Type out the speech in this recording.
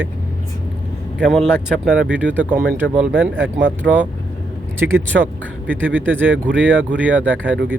কেমন লাগছে আপনারা ভিডিওতে কমেন্টে বলবেন। একমাত্র চিকিৎসক পৃথিবীতে যে ঘুরিয়া ঘুরিয়া দেখায় রোগী।